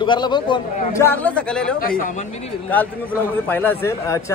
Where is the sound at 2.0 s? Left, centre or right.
Left.